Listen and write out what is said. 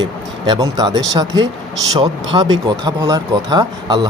এবং তাদের সাথে সৎভাবে কথা বলার কথা আল্লাহ।